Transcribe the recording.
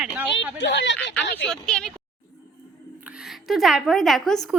আমি সত্যি আমি তো তারপরে দেখো স্কুল।